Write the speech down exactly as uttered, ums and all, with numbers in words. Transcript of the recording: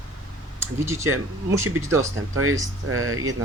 Widzicie, musi być dostęp. To jest e, jedna.